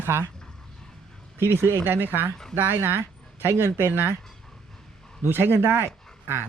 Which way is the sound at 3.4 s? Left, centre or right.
Right.